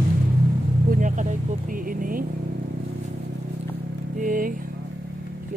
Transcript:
Punya kedai kopi ini. Di.